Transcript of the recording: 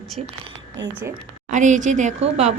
এই যে, আর এই যে দেখো বাবু।